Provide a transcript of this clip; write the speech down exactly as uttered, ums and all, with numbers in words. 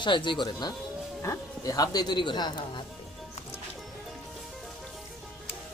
সাহায্যই করেন না? হ্যাঁ? এই হাত দিয়ে তৈরি করেন? হ্যাঁ হ্যাঁ, হাত দিয়ে।